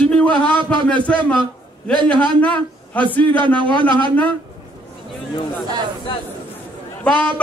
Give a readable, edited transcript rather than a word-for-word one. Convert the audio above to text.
Mheshimiwa hapa amesema yeye hana hasira na wala hana baba.